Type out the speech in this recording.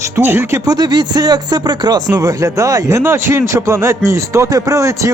Штук. Тільки подивіться, як це прекрасно виглядає. Неначе іншопланетні істоти прилетіли.